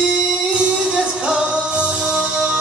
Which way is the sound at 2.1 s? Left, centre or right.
Centre.